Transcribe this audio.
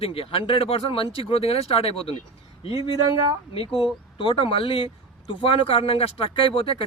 100% మంచి గ్రోతింగ్ అనేది స్టార్ట్ అయిపోతుంది. ఈ విధంగా మీకు తోట మళ్ళీ తుఫాను కారణంగా స్ట్రక్ అయిపోతే.